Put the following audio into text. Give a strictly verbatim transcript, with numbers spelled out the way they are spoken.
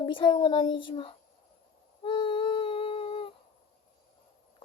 미사용은 아니지만. 음...